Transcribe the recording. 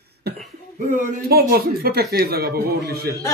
Böyle Top olsun köpek değil zaga bu uğurlu işi.